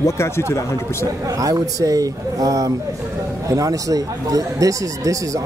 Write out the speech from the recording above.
What got you to that 100%? I would say, and honestly, this is.